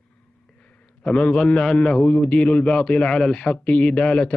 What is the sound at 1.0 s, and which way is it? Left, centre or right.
A man's voice, left.